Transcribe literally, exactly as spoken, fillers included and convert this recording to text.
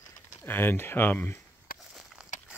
And um,